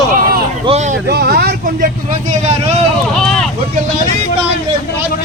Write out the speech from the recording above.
జోహార్ కొణిజేటి రోశయ్య గారు. వర్ధిల్లాలి కాంగ్రెస్ పార్టీ.